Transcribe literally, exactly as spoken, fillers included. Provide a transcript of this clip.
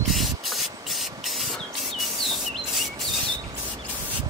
(no speech)